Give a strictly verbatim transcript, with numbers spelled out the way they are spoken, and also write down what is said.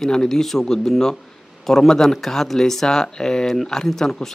Inaan idiin soo gudbino qormadan ka hadlaysa arrintan ku.